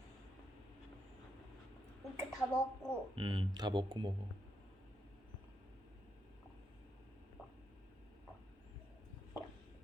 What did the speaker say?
이렇게 다 먹고. 다 먹고 먹어.